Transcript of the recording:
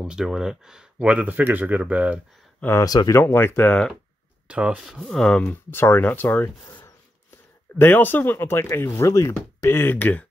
Doing it, whether the figures are good or bad. So if you don't like that, tough. Sorry, not sorry. They also went with like a really big